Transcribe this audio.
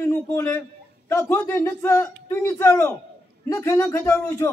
Nung kohle, ta khode nü tsü tu nyitsarü, nü khülang khüta rocho.